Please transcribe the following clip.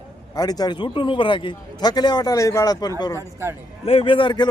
अडीच अडीच. उठून उभं राहा की, थकल्या वाटायला हे बाळात पण करून. लय बेजार केलं.